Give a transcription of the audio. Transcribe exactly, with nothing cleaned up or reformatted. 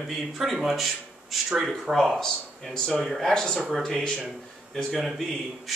Be pretty much straight across, and so your axis of rotation is going to be